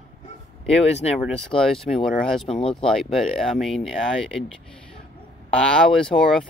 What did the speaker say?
It was never disclosed to me what her husband looked like, but I mean, I was horrified.